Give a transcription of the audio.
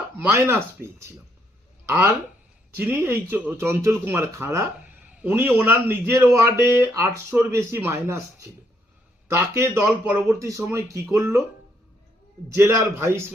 Minus পেয়েছিলাম। আর যিনি এই চঞ্চল কুমার খাড়া, উনি ওনার নিজের ওয়ার্ডে 800-র বেশি মাইনাস ছিল। তাকে দল পরবর্তী সময় কি করলো, জেলার ভাইস